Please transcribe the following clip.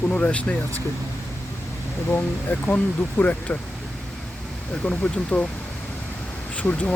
কোনো রেশ নেই আজকে। এবং এখন দুপুর 1টা, এখনো পর্যন্ত সূর্য।